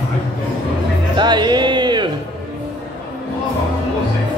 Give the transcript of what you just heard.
Tá aí.